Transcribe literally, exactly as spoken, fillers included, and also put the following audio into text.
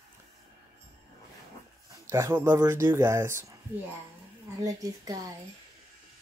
That's what lovers do, guys. Yeah, I love this guy.